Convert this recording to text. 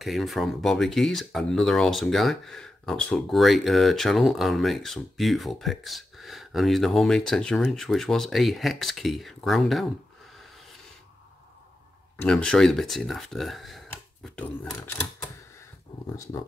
came from Bobby Keys, another awesome guy. Absolute great channel and makes some beautiful picks. I'm using a homemade tension wrench, which was a hex key ground down. I'm going to show you the bit in after we've done that, actually. Oh, that's not.